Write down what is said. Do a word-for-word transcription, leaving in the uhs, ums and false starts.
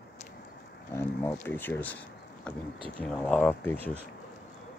And more pictures. I've been taking a lot of pictures.